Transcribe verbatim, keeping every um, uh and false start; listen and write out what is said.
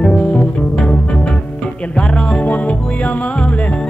El garrafón muy amable.